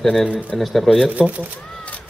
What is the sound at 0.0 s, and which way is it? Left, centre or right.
A man's voice, centre.